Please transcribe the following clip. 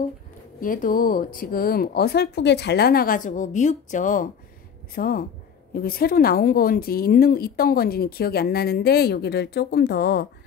얘도 지금 어설프게 잘라놔가지고 미흡죠. 그래서 여기 새로 나온 건지 있던 건지는 기억이 안 나는데 여기를 조금 더.